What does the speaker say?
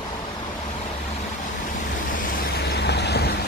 (no speech)